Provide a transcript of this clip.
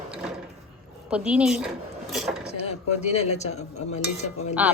പുതിനയും. പുതിനല്ല, മല്ലിച്ചപ്പ്.